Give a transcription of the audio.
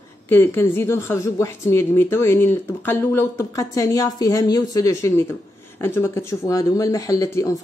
كنزيدو نخرجوا بواحد 8 المتر، يعني الطبقة الأولى والطبقة الثانية فيها 129 متر. أنتم كتشوفوا هادو هما المحلات اللي.